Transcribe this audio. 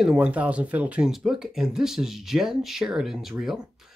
In the 1000 Fiddle Tunes book, and this is Jen Sheridan's reel.